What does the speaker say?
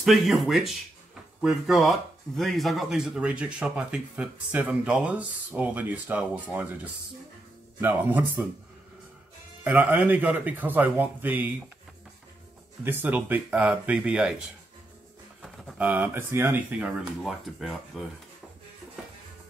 Speaking of which, we've got these. I got these at the Reject Shop, I think, for $7. All the new Star Wars lines are just, no one wants them. And I only got it because I want this little BB-8. It's the only thing I really liked about the